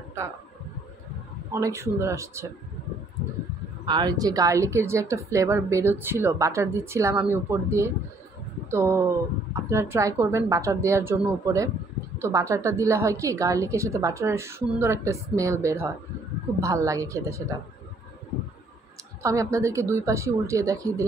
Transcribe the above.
অনেক সুন্দর আসছে। আর যে গার্লিকের যে একটা ফ্লেভার বেরোচ্ছিল, বাটার দিচ্ছিলাম আমি উপর দিয়ে, তো আপনারা ট্রাই করবেন বাটার দেওয়ার জন্য উপরে। তো বাটারটা দিলে হয় কি, গার্লিকের সাথে বাটারের সুন্দর একটা স্মেল বের হয়, খুব ভাল লাগে খেতে সেটা। তো আমি আপনাদেরকে দুই পাশে উল্টিয়ে দেখিয়ে দিলাম।